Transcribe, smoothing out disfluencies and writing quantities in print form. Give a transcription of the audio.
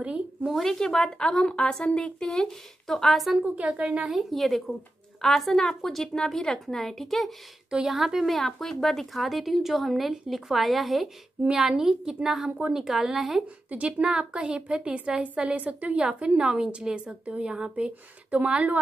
मोहरी के बाद अब हम आसन देखते हैं। तो आसन को क्या करना है, ये देखो आसन आपको जितना भी रखना है, ठीक है। तो यहाँ पे मैं आपको एक बार दिखा देती हूँ जो हमने लिखवाया है, म्यानी कितना हमको निकालना है। तो जितना आपका हिप है तीसरा हिस्सा ले सकते हो या फिर 9 इंच ले सकते हो यहाँ पे। तो मान लो।